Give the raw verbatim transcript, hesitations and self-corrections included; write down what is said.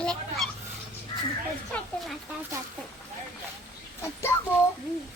ഇത് പൊടിച്ചാട്ട് നട്ടാ ചത്തു. ചത്തോ.